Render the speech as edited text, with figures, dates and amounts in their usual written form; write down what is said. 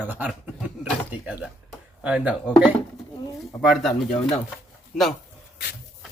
ரிஸ்டிக் அதான். இந்தாங்க. ஓகே, அப்போ அடுத்த மிச்சம் இந்தாங்க இந்தாங்க.